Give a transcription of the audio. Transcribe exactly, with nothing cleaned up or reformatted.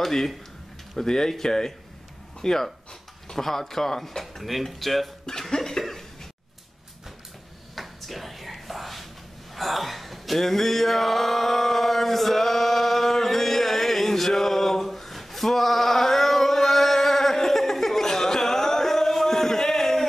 Buddy with the A K. You got Fahad Khan. My name's Jeff. Let's get out of here. In the arms of the angel, fly away. Fly away.